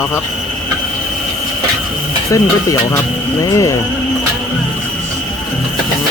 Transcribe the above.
ครับ เส้นก๋วยเตี๋ยวครับ นี่